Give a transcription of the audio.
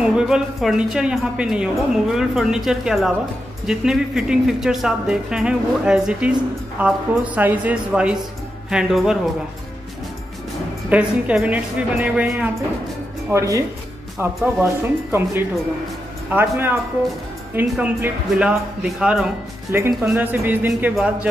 Movable furniture यहाँ पे नहीं होगा। मूवेबल फर्नीचर के अलावा जितने भी फिटिंग फिक्चर्स आप देख रहे हैं वो as it is आपको sizes wise hand over होगा। ड्रेसिंग कैबिनेट्स भी बने हुए हैं यहाँ पे और ये आपका वॉशरूम कंप्लीट होगा। आज मैं आपको इनकम्प्लीट विला दिखा रहा हूँ, लेकिन 15 से 20 दिन के बाद जब